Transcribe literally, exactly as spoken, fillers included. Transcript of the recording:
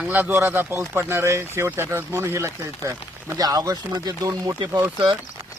चांगला जोराचा पाऊस पडणार आहे शेवटच्या आठवड्यात, म्हणून हे लक्षात घ्यायचं. म्हणजे ऑगस्टमध्ये दोन मोठे पाऊस.